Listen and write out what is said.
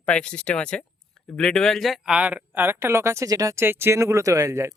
Pipe system আছে, blade oil যায়। আর আরেকটা লক আছে যেটা হচ্ছে এই চেনগুলোতে অয়েল যায়।